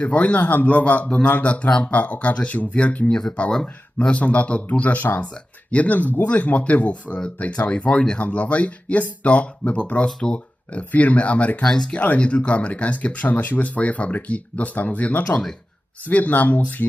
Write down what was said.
Czy wojna handlowa Donalda Trumpa okaże się wielkim niewypałem? No są na to duże szanse. Jednym z głównych motywów tej całej wojny handlowej jest to, by po prostu firmy amerykańskie, ale nie tylko amerykańskie, przenosiły swoje fabryki do Stanów Zjednoczonych. Z Wietnamu, z Chin.